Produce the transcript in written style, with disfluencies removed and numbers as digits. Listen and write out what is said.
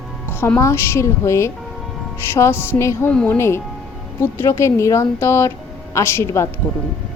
ক্ষমাশীল হয়ে সস্নেহ মনে পুত্রকে নিরন্তর আশীর্বাদ করুন।